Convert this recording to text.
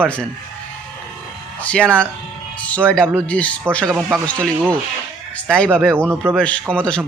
পারছেন। সিয়ানা 6 WG স্পর্শক এবং পাকস্থলী ও স্থায়ীভাবে অনুপ্রবেশ ক্ষমতা।